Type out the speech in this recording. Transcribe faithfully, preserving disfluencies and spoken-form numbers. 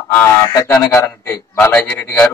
ఆ పెద్దన్న గారు అంటే బాలాజీ రెడ్డి గారు.